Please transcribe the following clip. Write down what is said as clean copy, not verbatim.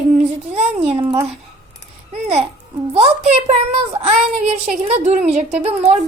Evimizi düzenleyelim bari. Şimdi wallpaper'ımız aynı bir şekilde durmayacak tabi. Mor.